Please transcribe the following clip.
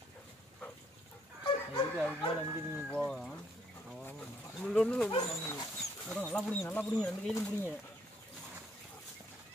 எதுக்கு அதுக்கு மேலே வந்து நீங்கள் போகலாம். அவ்வளோதான். ஒன்று நல்லா பிடிங்க, நல்லா பிடிங்க, ரெண்டு கையிலும் பிடிங்க.